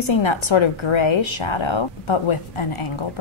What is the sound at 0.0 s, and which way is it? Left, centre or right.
A woman's voice, left.